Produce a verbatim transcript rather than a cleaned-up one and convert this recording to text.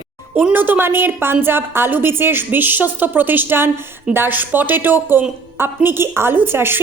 উন্নত মানের পাঞ্জাব আলু বীজের বিশ্বস্ত প্রতিষ্ঠান দাস পটেটো কোং। আপনি কি আলু চাষি?